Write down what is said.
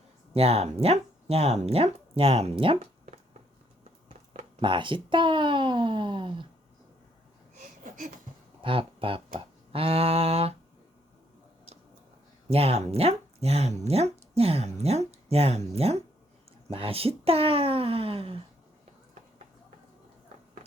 냠냠, 냠냠, 냠냠. 맛있다. 밥, 밥, 밥. 아. 냠냠, 냠냠, 냠냠, 냠냠. 맛있다.